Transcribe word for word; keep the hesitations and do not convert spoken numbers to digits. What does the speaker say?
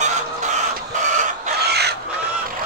(no speech)